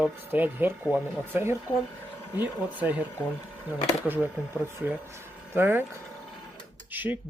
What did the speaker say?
Стоять геркони. Оце геркон і оце геркон. Я вам покажу, як він працює. Так. Чик.